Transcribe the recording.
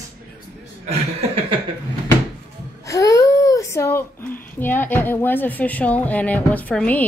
So, yeah, it was official, and it was for me.